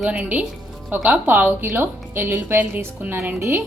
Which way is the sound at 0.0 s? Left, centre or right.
Centre.